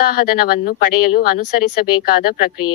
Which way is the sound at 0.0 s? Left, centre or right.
Left.